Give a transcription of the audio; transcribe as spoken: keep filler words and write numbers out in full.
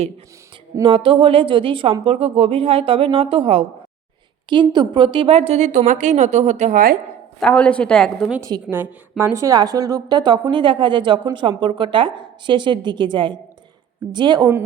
নত হলে যদি সম্পর্ক গভীর হয় তবে নত হও, কিন্তু প্রতিবার যদি তোমাকেই নত হতে হয় তাহলে সেটা একদমই ঠিক নয়। মানুষের আসল রূপটা তখনই দেখা যায় যখন সম্পর্কটা শেষের দিকে যায়। যে।